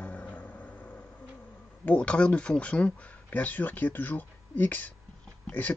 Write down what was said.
Bon, au travers d'une fonction, bien sûr, qui est toujours x. Et cette